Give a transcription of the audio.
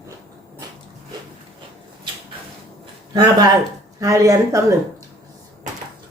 5 บาท 5 เหรียญซ้ำหนึ่ง